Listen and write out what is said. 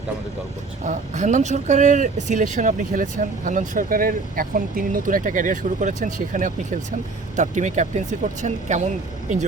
আমাদের দল করছে। হান্নান সরকারের সিলেকশন আপনি খেলেছেন, হান্নান সরকারের এখন তিনি নতুন একটা ক্যারিয়ার শুরু করেছেন, সেখানে আপনি খেলছেন, তার টিমে ক্যাপ্টেন্সি করছেন, কেমন এনজয়?